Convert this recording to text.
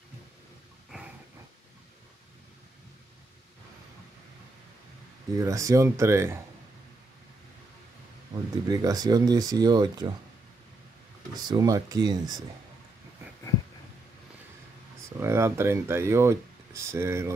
Vibración 3, multiplicación 18 y suma 15. Eso me da 38, 0.